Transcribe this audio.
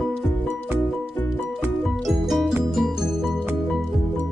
(no speech)